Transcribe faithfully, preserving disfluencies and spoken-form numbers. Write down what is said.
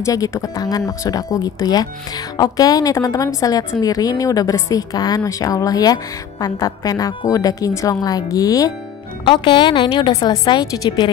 Aja gitu ke tangan, maksud aku gitu ya. Oke, ini teman-teman bisa lihat sendiri, ini udah bersih kan, Masya Allah ya. Pantat pen aku udah kinclong lagi. Oke, nah ini udah selesai cuci piring.